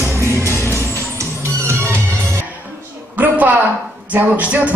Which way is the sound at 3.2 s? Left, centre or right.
Right.